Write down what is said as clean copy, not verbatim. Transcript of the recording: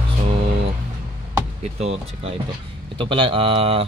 So ito, tsaka ito. Ito pala,